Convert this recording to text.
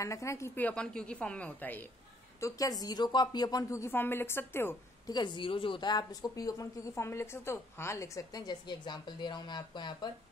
ध्यान रखना कि P upon Q की फॉर्म में होता है ये। तो क्या जीरो को आप P upon Q की फॉर्म में लिख सकते हो? ठीक है, जीरो जो होता है आप इसको P upon Q की फॉर्म में लिख सकते हो? हाँ लिख सकते हैं। जैसे कि एग्जाम्पल दे रहा हूं मैं आपको यहाँ पर।